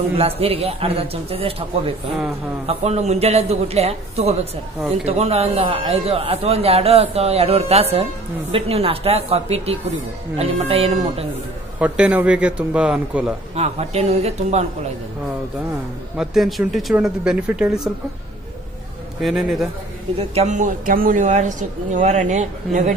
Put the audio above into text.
ಒಂದು ಗ್ಲಾಸ್ ನೀರಿಗೆ ಅರ್ಧ ಚಮಚದಷ್ಟು ಹಾಕೋಬೇಕು. ಹಾಕೊಂಡು ಮುಂಜಾನೆ ಎದ್ದು ಗುಟ್ಲೆ ತಗೋಬೇಕು ಸರ್. ಇನ್ನು ತಗೊಂಡು ಒಂದು 5 ಅಥವಾ ಒಂದ್ 2 ಅಥವಾ 2.5 ತಾಸು ಬಿಟ್ಟು ನೀವು ನಾಷ್ಟಾ, ಕಾಫಿ, ಟೀ ಕುಡಿಬೋದು. ಅಲ್ಲಿ ಮಟ್ಟ ಏನು ಮುಟ್ಟಂಗಿಲ್ಲ. ಹೊಟ್ಟೆ ನೋವಿಗೆ ತುಂಬಾ ಅನುಕೂಲ. ಹಾ, ಹೊಟ್ಟೆ ನೋವಿಗೆ ತುಂಬಾ ಅನುಕೂಲ ಇದೆ. ಹೌದಾ? ಮತ್ತೇನ್ ಶುಂಠಿ ಚೂರ್ಣದ ಬೆನಿಫಿಟ್ ಹೇಳಿ ಸ್ವಲ್ಪ, ಏನೇನಿದೆ? ಇದು ಕೆಮ್ಮು ನಿವಾರಣೆ, ನೆಗಡಿ.